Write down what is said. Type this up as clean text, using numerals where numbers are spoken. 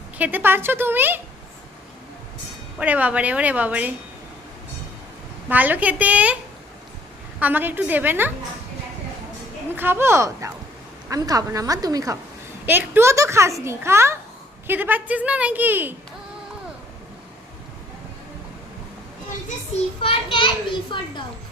খেতে পারছো তুমি? ওরে বাবারে, ওরে বাবারে, ভালো খেতে। আমাকে একটু দেবে না? আমি খাবো, দাও। আমি খাবো না মা, তুমি খাও। একটুও তো খাসনি, খা। খেতে পাচ্ছিস না নাকি? বলছে C for cat, D for dog.